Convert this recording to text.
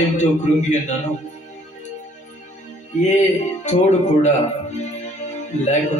ఎంతో కృంగి ఉన్నాను, ఏ తోడు కూడా లేకుండా.